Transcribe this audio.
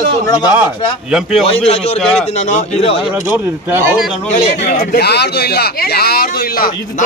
MP. Govindaraj ಅವ್ರಿಗೆ ಹೇಳಿದ್ದೀನಿ ನಾನು. ಯಾರ್ದು ಇಲ್ಲ, ಯಾರ್ದು ಇಲ್ಲ.